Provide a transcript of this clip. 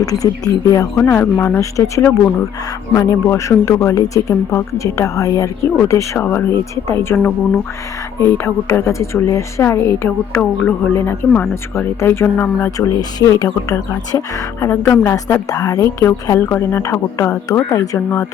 টুজো দিবে এখন। আর মানুষটা ছিল বনুর, মানে বসন্ত বলে চিকেন পক্স যেটা হয় আর কি, ওদের সবার হয়েছে, তাই জন্য বনু এই ঠাকুরটার কাছে চলে আসছে। আর এই ঠাকুরটা ওগুলো হলে নাকি মানুষ করে, তাই জন্য আমরা চলে এসেছি এই ঠাকুরটার কাছে। আর একদম রাস্তার ধারে, কেউ খেয়াল করে না ঠাকুরটা অত, তাই জন্য অত।